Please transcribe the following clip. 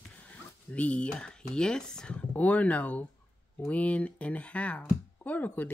The yes or no, when and how Oracle.